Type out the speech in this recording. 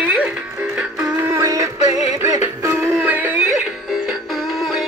Ooh, baby, ooh, ooh.